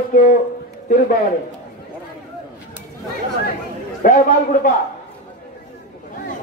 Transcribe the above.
Thirubhavani. வேற பால் கொடுப்பா.